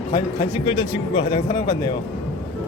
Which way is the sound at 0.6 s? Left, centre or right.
Centre.